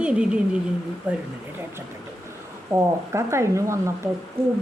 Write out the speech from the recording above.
നീന്തി നീന്തി നീന്തി വരുന്നത് രക്ഷപ്പെട്ടു. ഒക്കെ കഴിഞ്ഞ് വന്നപ്പോൾ.